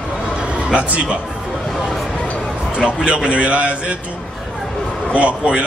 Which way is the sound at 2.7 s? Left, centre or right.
Right.